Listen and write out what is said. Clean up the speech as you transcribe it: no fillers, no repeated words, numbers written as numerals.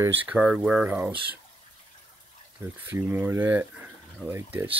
There's Card Warehouse. Got a few more of that. I like that.